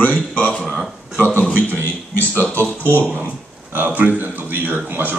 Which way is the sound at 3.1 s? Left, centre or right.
Right.